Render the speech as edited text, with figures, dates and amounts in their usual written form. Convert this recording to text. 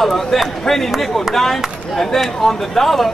Then penny, nickel, dime, and then on the dollar.